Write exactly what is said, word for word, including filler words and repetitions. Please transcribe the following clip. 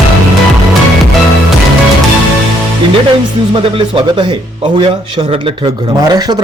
India times news मध्ये आपले स्वागत आहे. पाहूया शहरातल्या ठळक घडामोडी. महाराष्ट्रात.